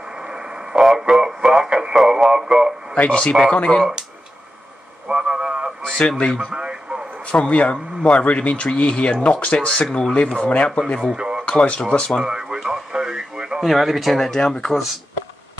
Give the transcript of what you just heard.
I've got buckets of. I've got AGC back on again. Certainly, from my rudimentary ear here, knocks that signal level from an output level close to this one. Anyway, let me turn that down because